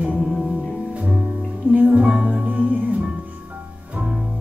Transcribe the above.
In New Orleans.